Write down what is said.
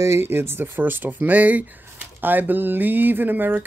It's the 1st of May. I believe in America.